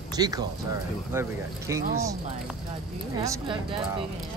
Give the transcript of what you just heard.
She calls. All right. What do we got? Kings. Oh my God! Do you have to have Ace queen, wow. that big hand?